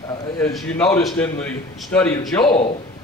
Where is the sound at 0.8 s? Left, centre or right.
Centre.